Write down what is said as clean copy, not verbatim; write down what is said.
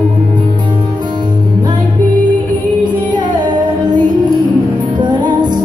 It might be easier to leave, but I.